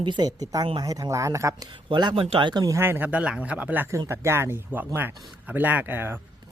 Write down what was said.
พิเศษติดตั้งมาให้ทางร้านนะครับ หัวลากบอลจอยก็มีให้นะครับด้านหลังนะครับเอาไปลากเครื่องตัดหญ้านี่เหมาะมากเอาไปลาก